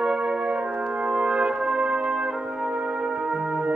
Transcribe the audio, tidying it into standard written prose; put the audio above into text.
(no speech)